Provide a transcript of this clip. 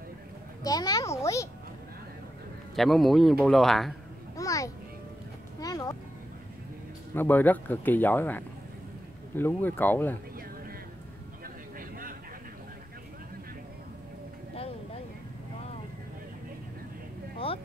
Chạy má mũi. Chạy máu mũi như Polo hả? Đúng rồi. Má mũi. Nó bơi rất cực kỳ giỏi bạn. Lú cái cổ lên. Đừng. Ủa?